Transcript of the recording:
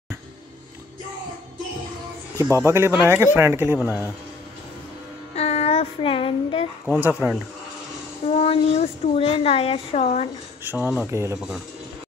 ये बाबा के लिए बनाया कि फ्रेंड के लिए बनाया? फ्रेंड। कौन सा फ्रेंड? वो न्यू स्टूडेंट आया, शॉन। शॉन, ओके, ये ले पकड़।